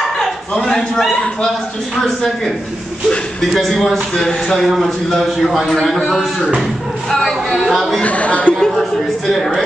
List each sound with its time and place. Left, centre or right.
0.2 s a sound: centre
3.5 s a man's voice: centre
8.0 s speech: left
8.5 s a man's voice: centre